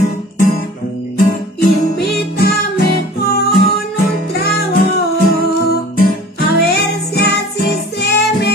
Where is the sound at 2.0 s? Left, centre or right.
Left.